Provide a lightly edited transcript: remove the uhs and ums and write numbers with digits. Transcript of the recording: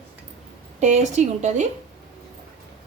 టేస్టీగా ఉంటుంది.